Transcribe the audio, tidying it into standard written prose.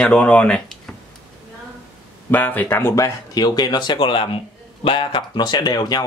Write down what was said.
Đo đo này 3,813 thì ok, nó sẽ còn là ba cặp nó sẽ đều nhau.